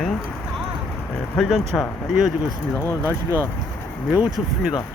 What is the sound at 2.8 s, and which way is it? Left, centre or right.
Speech, left.